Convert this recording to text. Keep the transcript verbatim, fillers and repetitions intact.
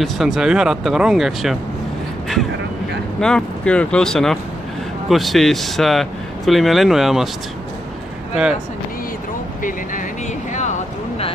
See on see ühe rattaga rong, eks ju. Noh, küll close enough. Kus siis äh, tulime lennujaamast. Väljas on nii troopiline ja nii hea tunne.